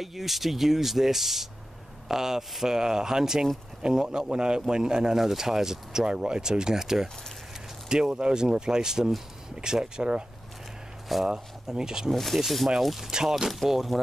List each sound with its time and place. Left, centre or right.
0.0 s speech: centre; by 10.2 s right
11.2 s speech: centre
12.1 s speech: centre